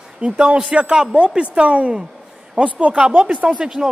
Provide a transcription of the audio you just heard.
Então, se acabou o pistão, vamos supor, acabou o pistão 190,